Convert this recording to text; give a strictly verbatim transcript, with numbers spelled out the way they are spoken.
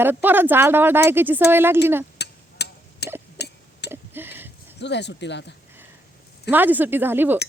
घरात पोरांचा आरडाओरडा ऐकायची सवय लागली ना. तुझं आहे सुट्टीला आता. माझी सुट्टी झाली भो.